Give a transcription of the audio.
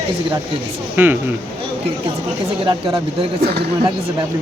কেসি আটকে দিছে। হুম হুম কেসি আটকে ওরা ভিতরে গেছে, একজন ডাক দিছে, ভাই আপনি।